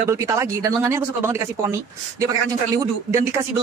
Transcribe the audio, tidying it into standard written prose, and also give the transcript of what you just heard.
Double pita lagi, dan lengannya aku suka banget dikasih poni. Dia pakai kancing friendly wudu dan dikasih.